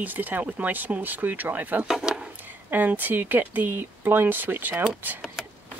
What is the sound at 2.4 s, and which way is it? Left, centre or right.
Speech, right.